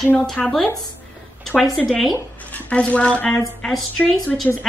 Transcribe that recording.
Vaginal tablets twice a day, as well as Estrace, which is